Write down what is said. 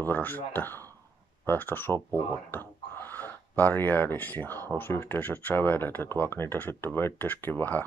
Verran sitten päästä sopuun, että pärjäilisi ja olisi yhteiset sävelet, että vaikka niitä sitten vettäisikin vähän.